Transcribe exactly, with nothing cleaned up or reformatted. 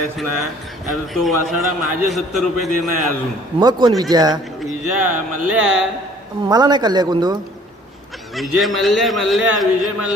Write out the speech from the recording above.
ना, अरे तो वासाडा माझे सत्तर रुपये देणार आहे अजून. मग कोण विजया? विजय मल्ल्या. मला नाही कळल्या कोण तो. विजय मल्ल्या, मल्ल्या, विजय मल्ल्या.